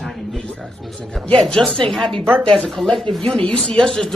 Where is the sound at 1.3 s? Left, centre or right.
Centre.